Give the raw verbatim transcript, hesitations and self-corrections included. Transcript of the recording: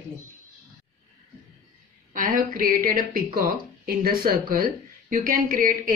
I have created a peacock in the circle. You can create